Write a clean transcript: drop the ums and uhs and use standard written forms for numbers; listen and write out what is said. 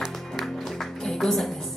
Okay, it goes like this.